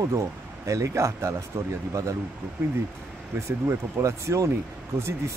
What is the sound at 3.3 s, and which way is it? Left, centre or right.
Speech, right.